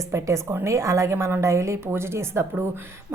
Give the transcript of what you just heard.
పెట్టేసుకోండి. అలాగే మనం డైలీ పూజ చేసేటప్పుడు.